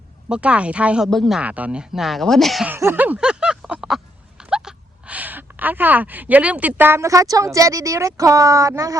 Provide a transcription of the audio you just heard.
บ่กล้าให้ทายเขาเบิ้งหน้าตอนเนี้ยหน้าก็ว่าแน่ อะค่ะ อย่าลืมติดตามนะคะ ช่อง JDD Record นะคะ